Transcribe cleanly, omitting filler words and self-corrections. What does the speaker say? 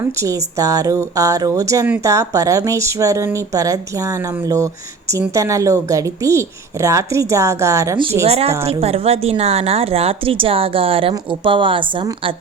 చేస్తారు. ఆ రోజంతా పరమేశ్వరుని పరధ్యానంలో చింతనలో గడిపి రాత్రి జాగారం. శివరాత్రి పర్వదినాన రాత్రి జాగారం, ఉపవాసం.